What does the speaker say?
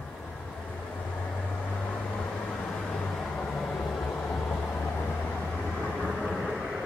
(no speech)